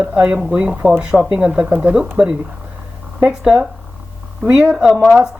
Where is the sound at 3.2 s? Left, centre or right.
Centre.